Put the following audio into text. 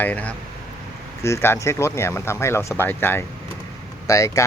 นะครับ คือการเช็ครถเนี่ยมันทำให้เราสบายใจ แต่การ